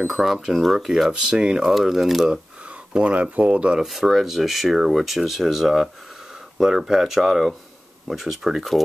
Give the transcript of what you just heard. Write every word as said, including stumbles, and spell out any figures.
Crompton rookie I've seen other than the one I pulled out of Threads this year, which is his uh, letter patch auto, which was pretty cool.